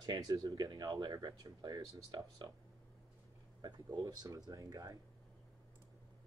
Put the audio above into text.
Chances of getting all their veteran players and stuff. So I think Olofsson was the main guy.